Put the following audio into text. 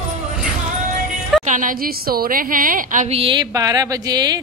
कान्हा जी सो रहे हैं। अब ये 12 बजे।